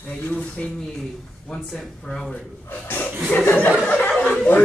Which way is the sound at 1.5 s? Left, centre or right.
Centre.